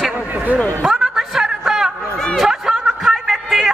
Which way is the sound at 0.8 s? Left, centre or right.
Centre.